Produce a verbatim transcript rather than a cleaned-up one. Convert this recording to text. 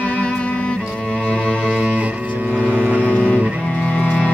(no speech)